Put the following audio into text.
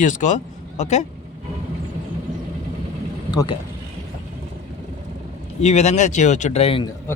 చేసుకో. Okay okay, ఈ విధంగా చేయవచ్చు డ్రైవింగ్.